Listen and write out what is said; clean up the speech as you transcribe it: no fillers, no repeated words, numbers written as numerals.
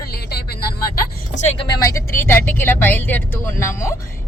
Late అయిపోయింది అనమాట. So ఇంకా మేమైతే 3:30కి ఇలా బయలుదేరుతూ ఉన్నాము.